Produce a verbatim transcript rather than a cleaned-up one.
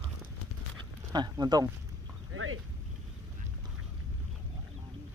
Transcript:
Hah, untung.